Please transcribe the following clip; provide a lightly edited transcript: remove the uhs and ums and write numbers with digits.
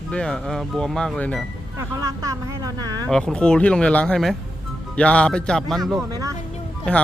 เนี่ยเออบวมมากเลยเนี่ย แต่เขาล้างตามมาให้แล้วนะ เออคุณครูที่โรงเรียนล้างให้ไหมอย่าไปจับมันลูก ไปหาหมอไหมล่ะ ไปหา